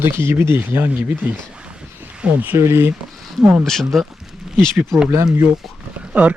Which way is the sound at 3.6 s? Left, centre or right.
Centre.